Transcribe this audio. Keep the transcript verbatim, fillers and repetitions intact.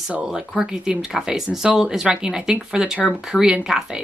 Seoul, like quirky themed cafes. And Seoul is ranking, I think, for the term Korean cafe.